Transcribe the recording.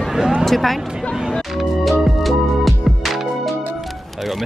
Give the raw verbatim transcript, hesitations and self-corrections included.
Two pound. I got